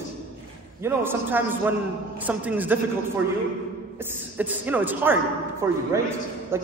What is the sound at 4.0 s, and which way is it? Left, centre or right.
A man's voice, centre.